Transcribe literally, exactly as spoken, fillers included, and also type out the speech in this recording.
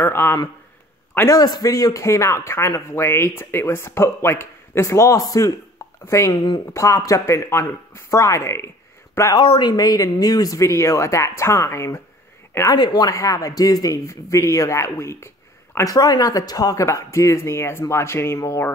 Um, I know this video came out kind of late. It was supposed, like, this lawsuit thing popped up in on Friday, but I already made a news video at that time, and I didn't want to have a Disney video that week. I'm trying not to talk about Disney as much anymore.